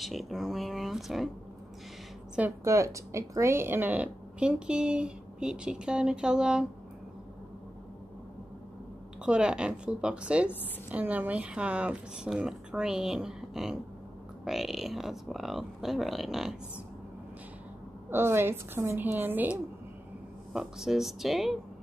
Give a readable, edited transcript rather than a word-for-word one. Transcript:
Sheet the wrong way around, sorry. So I've got a grey and a pinky, peachy kind of colour, quarter and full boxes, and then we have some green and grey as well. They're really nice. Always come in handy. Boxes do.